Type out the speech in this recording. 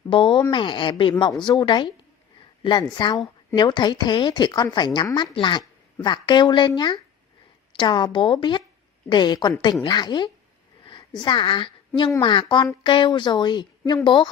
Bố mẹ bị mộng du đấy. Lần sau nếu thấy thế thì con phải nhắm mắt lại và kêu lên nhá. Cho bố biết để còn tỉnh lại ấy. Dạ, nhưng mà con kêu rồi, nhưng bố.